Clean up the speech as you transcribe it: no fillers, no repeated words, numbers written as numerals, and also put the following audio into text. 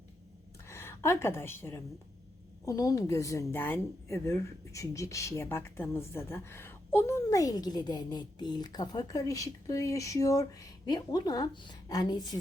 Arkadaşlarım, onun gözünden öbür üçüncü kişiye baktığımızda da onunla ilgili de net değil, kafa karışıklığı yaşıyor ve ona yani siz.